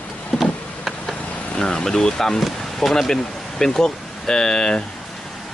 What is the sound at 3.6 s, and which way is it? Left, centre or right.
Speech, centre.